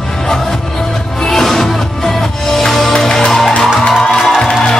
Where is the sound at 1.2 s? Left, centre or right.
Centre.